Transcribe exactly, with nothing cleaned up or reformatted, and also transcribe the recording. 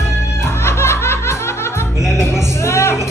Wala labas mo.